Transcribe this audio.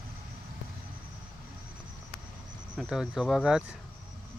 এটা জবা গাছ।